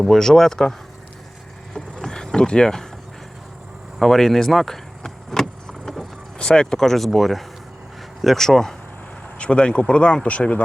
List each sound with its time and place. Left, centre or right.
0.0 s speech: centre
1.7 s vehicle: centre
4.0 s vehicle: centre
8.2 s speech: centre
9.4 s speech: centre